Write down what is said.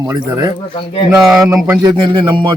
ಮಾಡಿದ್ದಾರೆ. ಇನ್ನು ನಮ್ಮ ಪಂಚಾಯತ್ನಲ್ಲಿ ನಮ್ಮ.